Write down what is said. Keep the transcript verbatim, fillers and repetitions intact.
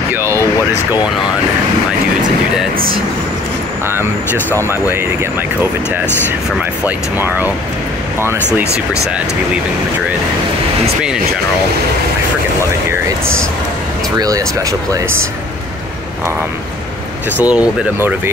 Yo, what is going on, my dudes and dudettes? I'm just on my way to get my COVID test for my flight tomorrow. Honestly, super sad to be leaving Madrid and Spain in general. I freaking love it here. It's, it's really a special place. Um, just a little bit of motivation.